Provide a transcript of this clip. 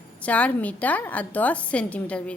4 metre R 10 centimetre.